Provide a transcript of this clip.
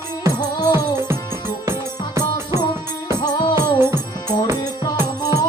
হও, সুখে থাকো সুখী হও, করি কামনা।